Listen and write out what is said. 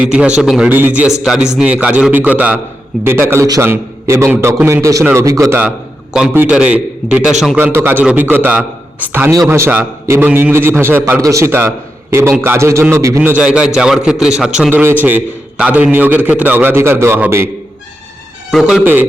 ইতিহাস এবং religious studies নিয়ে কাজের অভিজ্ঞতা, ডেটা কালেকশন এবং ডকুমেন্টেশনের অভিজ্ঞতা, কম্পিউটারে ডেটা সংক্রান্ত কাজের অভিজ্ঞতা, স্থানীয় ভাষা এবং ইংরেজি ভাষায় পারদর্শিতা এবং কাজের জন্য বিভিন্ন জায়গায় যাওয়ার ক্ষেত্রে স্বাচ্ছন্দ্য রয়েছে, তাদের নিয়োগের ক্ষেত্রে অগ্রাধিকার দেওয়া হবে। প্রকল্পে।